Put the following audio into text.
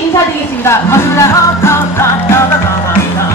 인사드리겠습니다. 고맙습니다.